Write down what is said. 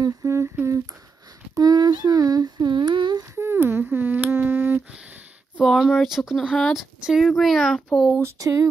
Farmer Tucknott had 2 green apples, 2